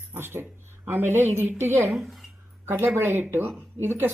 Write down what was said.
ಅಷ್ಟೇ. ಆಮೇಲೆ ಇದು ಹಿಟ್ಟಿಗೆ ಕಡಲೆಬೇಳೆ ಹಿಟ್ಟು, ಇದಕ್ಕೆ.